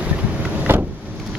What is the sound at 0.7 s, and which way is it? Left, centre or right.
Vehicle, right.